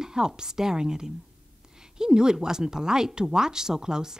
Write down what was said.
Help staring at him. He knew it wasn't polite to watch so closely.